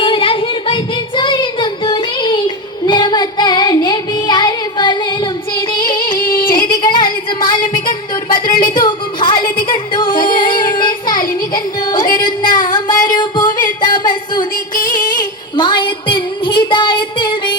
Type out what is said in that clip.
രാഹിർ ബൈത്തിൽ ചൊരിന്തും തുനി നിറമത്ത നബിയാര് പലലും ചെയ്തി. ചെയ്തികളാൽ ജമാലുമി കന്തൂർ ബദ്രുളി തൂകും ഹാലതി കണ്ടു. കതിരൊളിയുണ്ട് സാലിമി കണ്ടു. ഉകരുന്ന മരുഭൂവിൽ തമസു നീക്കി മായത്തിൻ ഹിദായത്തിൽ.